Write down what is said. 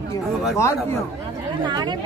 பாக்கியம்.